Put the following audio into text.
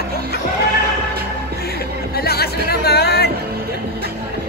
Ang lakas mo naman!